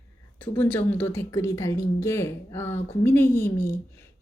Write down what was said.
두 분 정도 댓글이 달린 게 국민의힘이